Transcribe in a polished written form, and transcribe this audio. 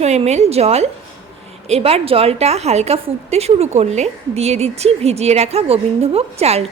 ml জল। এবার জলটা হালকা ফুটতে শুরু করলে দিয়ে দিচ্ছি ভিজিয়ে রাখা গোবিন্দভোগ চাল।